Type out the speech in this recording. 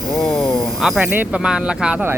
โอ้เอาแผ่นนี้ประมาณราคาเท่าไหร่